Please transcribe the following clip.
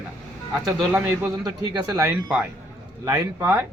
না। আচ্ছা, ধরলাম এই পর্যন্ত ঠিক আছে, লাইন পায়, লাইন পায়।